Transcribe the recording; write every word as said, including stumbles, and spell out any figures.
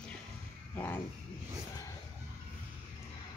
Yan.